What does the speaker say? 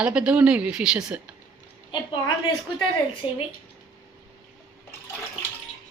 చాలా పెద్దగా ఉన్నాయి ఇవి ఫిషెస్. ఏ పాన్ వేసుకుంటే తెలుసు ఇవి.